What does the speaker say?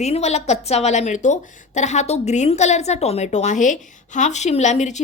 ग्रीनवाला कच्चावाला मिळतो, तर हा तो ग्रीन कलरचा टोमॅटो आहे. हाफ शिमला मिरची.